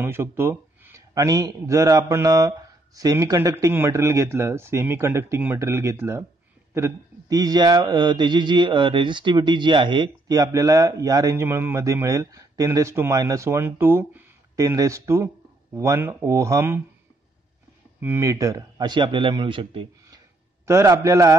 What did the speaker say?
म्हणू शकतो. आणि जर आपण semi conducting material घेतलं तर त्याची जी रेजिस्टिव्हिटी जी आहे ती आपल्याला या रेंजमध्ये मिळेल, 10 raise to -1 to 10 raise to 1 ohm meter अशी आपल्याला मिळू शकते. तर आपल्याला.